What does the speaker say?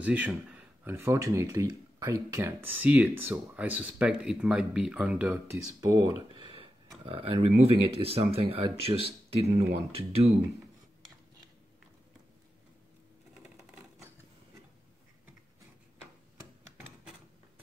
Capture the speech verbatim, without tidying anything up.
Position. Unfortunately, I can't see it, so I suspect it might be under this board. Uh, and removing it is something I just didn't want to do.